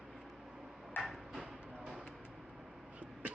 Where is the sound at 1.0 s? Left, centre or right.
Left.